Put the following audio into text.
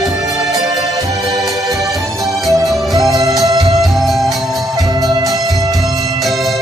(no speech)